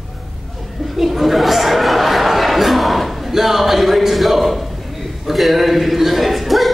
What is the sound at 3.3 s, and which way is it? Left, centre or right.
Speech, centre.